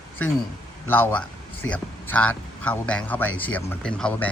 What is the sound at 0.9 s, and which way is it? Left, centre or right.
A man's voice, centre.